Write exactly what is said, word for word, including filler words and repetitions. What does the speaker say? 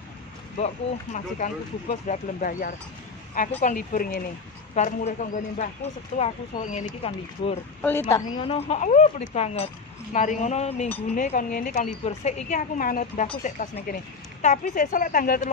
Mbokku majikanku bubos ndak gelem bayar. Aku kon libur ngene. Bar mulih kon nggone mbahku Setu aku so ngene iki kon libur. Pelit ta? Mari ngono, uh pelit banget. Mari ngono minggune kon ngene kon libur. Sik iki aku manut mbahku sik tas ning kene. Tapi sesuk lek tanggal.